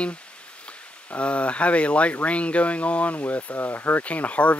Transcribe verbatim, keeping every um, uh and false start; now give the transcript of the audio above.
Uh, have a light rain going on with uh, Hurricane Harvey.